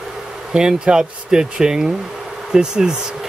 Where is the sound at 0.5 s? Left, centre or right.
Centre.